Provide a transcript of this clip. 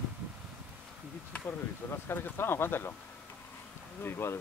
Chi ci fa la scala che stanno quanto è longa? Sì, guarda.